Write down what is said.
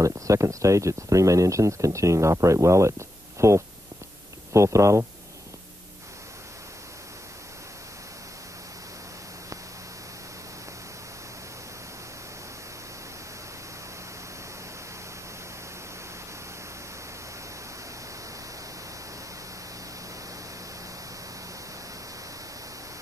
On its second stage, its three main engines continuing to operate well at full throttle.